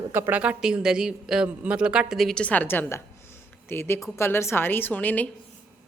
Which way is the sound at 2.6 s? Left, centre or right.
Left.